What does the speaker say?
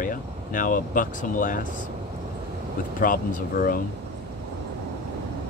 Now a buxom lass with problems of her own.